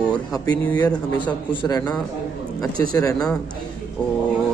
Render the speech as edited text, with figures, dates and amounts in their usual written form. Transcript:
और happy new year, हमेशा खुश रहना, अच्छे से रहना। और।